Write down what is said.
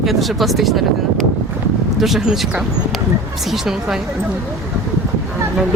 Я дуже пластична людина, дуже гнучка в психічному плані.